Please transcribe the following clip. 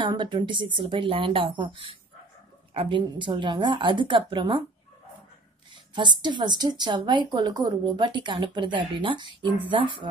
November 26 போய் land ஆகும் அப்படின்னு சொல்றாங்க. அதுக்கப்புறமா ஃபர்ஸ்ட் செவ்வாய்க்கோளுக்கு ஒரு ரோபாட்டிக் அனுப்புறது அப்படின்னா இதுதான்.